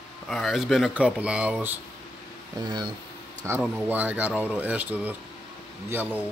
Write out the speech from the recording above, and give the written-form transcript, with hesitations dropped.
All right, it's been a couple hours, and I don't know why I got all the extra yellow.